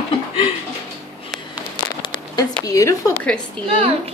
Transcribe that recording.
It's beautiful, Christine. Look.